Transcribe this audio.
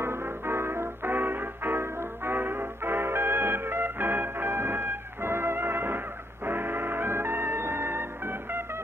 (no speech)